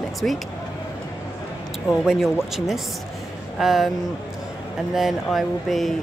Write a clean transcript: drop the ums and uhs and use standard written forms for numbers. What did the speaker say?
Next week, or when you're watching this. And then I will be